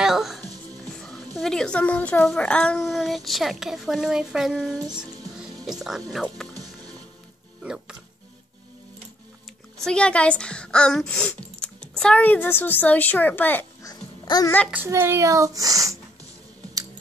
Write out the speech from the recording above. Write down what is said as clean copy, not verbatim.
The video's almost over. I'm gonna check if one of my friends is on. Nope. Nope. So yeah, guys, sorry this was so short, but next video,